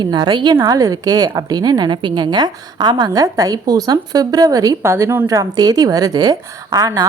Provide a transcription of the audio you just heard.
நிறைய நாள் இருக்கே அப்படின்னு நினைப்பீங்கங்க. ஆமாங்க, தைப்பூசம் பிப்ரவரி 11ஆம் தேதி வருது. ஆனால்